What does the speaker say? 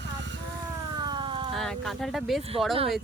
হ্যাঁ, কাঁঠালটা বেশ বড় হয়েছে।